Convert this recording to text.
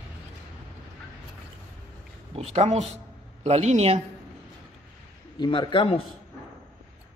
Buscamos la línea y marcamos.